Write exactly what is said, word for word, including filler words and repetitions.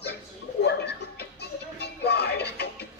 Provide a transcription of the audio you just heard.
Four, five.